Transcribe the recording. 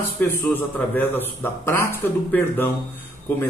As pessoas, através da prática do perdão, começarem